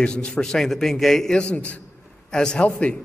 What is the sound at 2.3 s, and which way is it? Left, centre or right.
Speech, centre.